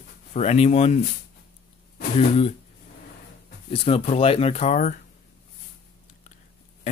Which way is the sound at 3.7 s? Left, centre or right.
Left.